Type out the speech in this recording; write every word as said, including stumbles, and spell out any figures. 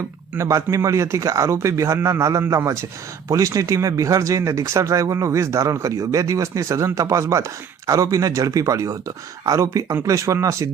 ને બાતમી મળી હતી કે આરોપી બિહારના નાલંદામાં છે. પોલીસની ટીમે બિહાર જઈને રિક્ષા ડ્રાઈવરનો વેશ ધારણ કર્યો. બે દિવસની સઘન તપાસ બાદ આરોપીને ઝડપી પાડ્યો હતો. આરોપી અંકલેશ્વરના સિદ્ધ.